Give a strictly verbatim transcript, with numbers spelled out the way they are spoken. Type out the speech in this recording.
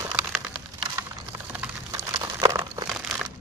(no speech)